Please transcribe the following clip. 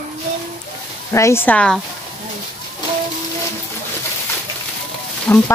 Raisa. Ang.